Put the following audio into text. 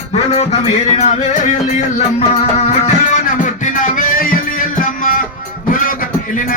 భూలోకం ఏరినావే ఎల్లి ఎల్లమ్మ. పుట్టలోన పుట్టినవే ఎల్లి ఎల్లమ్మ, భూలోకం.